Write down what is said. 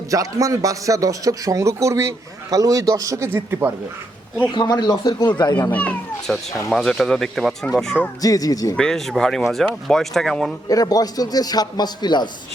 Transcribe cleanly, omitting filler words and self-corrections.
জাতমান বাচ্চা দর্শক সংগ্রহ করবি, তাহলে ওই দর্শকে জিততে পারবে, কোনো খামারের লসের কোনো জায়গা নাই। আচ্ছা আচ্ছা, মাজা টাজা দেখতে পাচ্ছেন দর্শক। জি জি জি, বেশ ভারী মাজা। বয়সটা কেমন? এটা বয়স চলছে 7 মাস প্লাস।